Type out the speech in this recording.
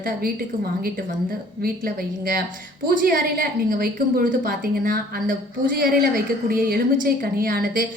வீட்டுக்கு வாங்கிட்டு வந்து வீட்டில் வையுங்க. பூஜை அறையில் நீங்கள் வைக்கும் பொழுது பார்த்தீங்கன்னா அந்த பூஜை அறையில் வைக்கக்கூடிய எலுமிச்சை கனியானது.